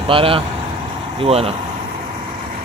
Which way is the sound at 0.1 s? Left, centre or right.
Right.